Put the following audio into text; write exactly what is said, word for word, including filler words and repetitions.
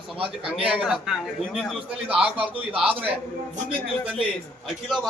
ಸಮಾಜಕ್ಕೆ ಅನ್ಯಾಯ ಆಗಲ್ಲ. ಮುಂದಿನ ದಿವಸದಲ್ಲಿ ಇದು ಆಗಬಾರ್ದು. ಇದಾದ್ರೆ ಮುಂದಿನ ದಿವಸದಲ್ಲಿ ಅಖಿಲ.